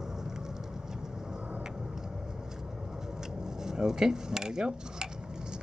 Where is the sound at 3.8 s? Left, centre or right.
Centre.